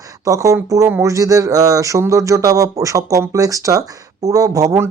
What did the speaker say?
তখন পুরো মসজিদের সৌন্দর্যটা বা সব কমপ্লেক্সটা, পুরো ভবন।